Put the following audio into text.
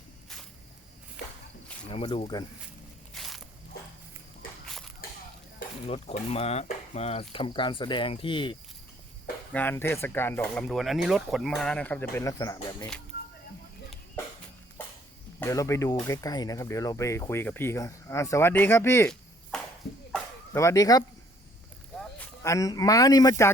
เดี๋ยวมาดูกัน รถขนม้ามาทำการแสดงที่ งานเทศกาลดอกลำดวน อันนี้รถขนม้านะครับ จะเป็นลักษณะแบบนี้ เดี๋ยวเราไปดูใกล้ๆนะครับ เดี๋ยวเราไปคุยกับพี่เขาสวัสดีครับพี่ สวัสดีครับ อันม้านี่มาจาก